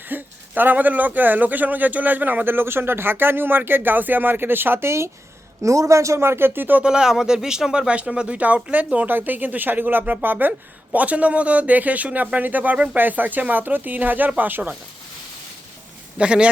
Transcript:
তারা আমাদের লোকেশন অনুযায়ী চলে আসবেন। আমাদের লোকেশনটা ঢাকা নিউ মার্কেট, গাউসিয়া মার্কেটের সাথেই নূর ম্যানশন মার্কেট, তৃতীয়তলায়। আমাদের 20 নম্বর, 22 নম্বর দুইটা আউটলেট, দুটোটাতেই কিন্তু শাড়িগুলো আপনারা পাবেন। পছন্দ মতো দেখে শুনে আপনারা নিতে পারবেন। প্রাইস থাকছে মাত্র 3500 টাকা। দেখেন।